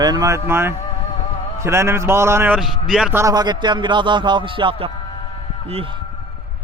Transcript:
Benim öğretmenim. Trenimiz bağlanıyor. Diğer tarafa gideceğim. Birazdan kalkış yapacağım. İyi.